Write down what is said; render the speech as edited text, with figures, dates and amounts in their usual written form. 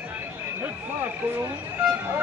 Net vaak, hoor, jongen.